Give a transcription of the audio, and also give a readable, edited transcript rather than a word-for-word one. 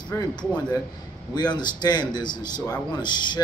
It's very important that we understand this, and so I want to share.